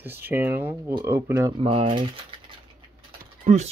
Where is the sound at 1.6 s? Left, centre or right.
Right.